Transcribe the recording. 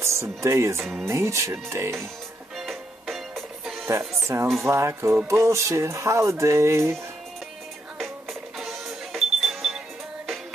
Today is Nature Day. That sounds like a bullshit holiday.